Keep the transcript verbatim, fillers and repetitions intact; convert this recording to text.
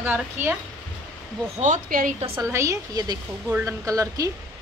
लगा रखी है, बहुत प्यारी टसल है ये। ये देखो गोल्डन कलर की।